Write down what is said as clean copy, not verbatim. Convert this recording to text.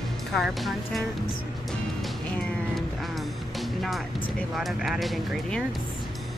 Carb content and not a lot of added ingredients.